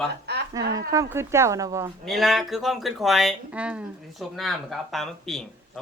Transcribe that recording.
ความคือเจ้านะบ่ นี่ละคือความขึ้นคอย อ่า ซุปน้ำมันก็เอาปลามาปิ้ง